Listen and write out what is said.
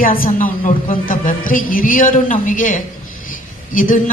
ಇತಿಹಾಸ ನಾವು ನೋಡ್ಕೊತ ಬಂದರೆ ಹಿರಿಯರು ನಮಗೆ ಇದನ್ನ.